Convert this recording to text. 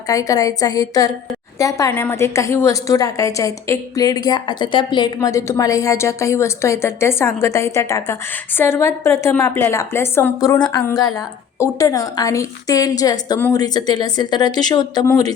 काय करायचं आहे तर त्या पाण्यामध्ये काही वस्तू टाकायच्या आहेत. एक प्लेट घ्या. आता त्या प्लेटमध्ये तुम्हाला ह्या ज्या काही वस्तू आहेत तर त्या सांगत आहे त्या टाका. सर्वात प्रथम आपल्याला आपल्या संपूर्ण अंगाला उटणं आणि तेल जे असतं, मोहरीचं तेल असेल तर अतिशय उत्तम मोहरी.